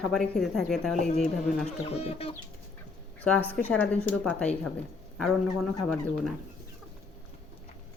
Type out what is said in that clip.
খাবারই খেতে থাকে তাহলে এই যে এইভাবে নষ্ট করবে। সো আজকে সারাদিন শুধু পাতাই খাবে, আর অন্য কোনো খাবার দেবো না।